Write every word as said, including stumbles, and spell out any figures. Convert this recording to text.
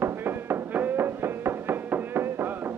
Hey, hey, hey, hey, ah.